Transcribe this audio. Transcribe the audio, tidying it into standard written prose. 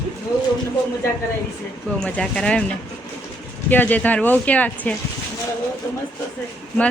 બહુ અમને બહુ મજા કરાવી છે. બહુ મજા કરાવે એમને. કયો છે તમારે વહુ કેવા છે? અમારા વહુ તો મસ્ત છે. મસ્ત.